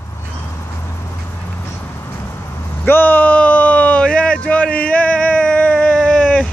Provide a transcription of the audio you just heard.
Go! Yeah, Jordy, yay!